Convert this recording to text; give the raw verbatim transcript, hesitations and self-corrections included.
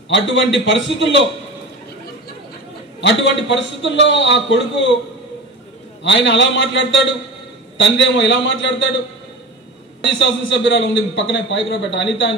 అటువంటి పరిస్థితుల్లో అటువంటి పరిస్థితుల్లో ఆ కొడుకు ఆయన అలా మాట్లాడతాడు, తండ్రి ఏమో ఇలా మాట్లాడతాడు. మాజీ శాసనసభ్యురాలు ఉంది పక్కనే పాయకరావుపేట అనిత.